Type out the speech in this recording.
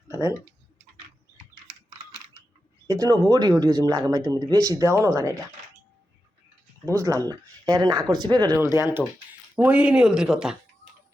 জানেন, এর জন্য হরি হরি যেমন লাগে মাধ্যমে মধ্যে বেশি দেওয়ানো জানে এটা বুঝলাম না। এর না করছি বেকারের হলদি আনতো, ওই নি হলদির কথা।